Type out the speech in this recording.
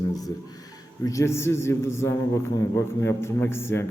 Ücretsiz yıldızname bakımı, bakım yaptırmak isteyen.